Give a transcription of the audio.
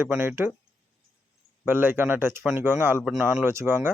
பண்ணிவிட்டு பெல் ஐக்கானை டச் பண்ணிக்கோங்க. ஆல் பட்டன் ஆனில் வச்சுக்கோங்க.